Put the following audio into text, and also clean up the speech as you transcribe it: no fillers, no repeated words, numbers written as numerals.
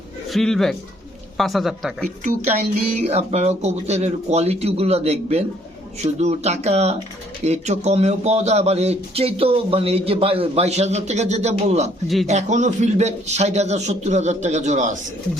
Frill bag 5000 টাকা। একটু kindly আপনারা কবুতরের কোয়ালিটিগুলো দেখবেন, শুধু টাকা এর চেয়ে কমেও পাওয়া যায়, আবার এর চেয়ে তো মানে এই যে 22,000 টাকা যেটা বললাম, এখনো ফিলব্যাক 60,000 70,000 টাকা জোড়া আছে।